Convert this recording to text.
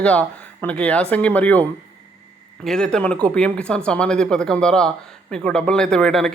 మనకి యాసంగి మరియు ఏదైతే మనకు PM Kisan Samman Nidhi పథకం ద్వారా మీకు డబ్బులను అయితే వేయడానికి.